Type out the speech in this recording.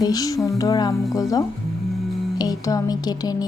বেশ সুন্দর আমগুলো। এই তো আমি কেটে নিয়ে।